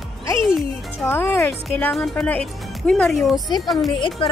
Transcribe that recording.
Ay, Charles, kailangan pala it. Uy, Mariosep, ang liit. Para